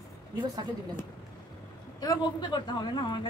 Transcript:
Reverse থাকলে দিবি না। এবার গপুকে করতে হবে না আমার।